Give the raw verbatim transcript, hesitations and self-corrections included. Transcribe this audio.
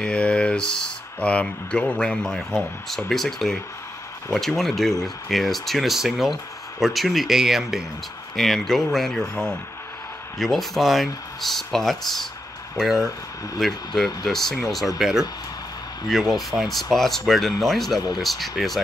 is um, go around my home. So basically, what you wanna do is tune a signal or tune the A M band and go around your home. You will find spots where the, the, the signals are better. You will find spots where the noise level is, is